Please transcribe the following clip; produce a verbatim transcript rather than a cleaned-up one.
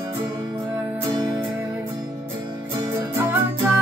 Word. Our God.